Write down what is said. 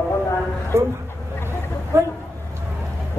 เท่านั้น เฮ้ย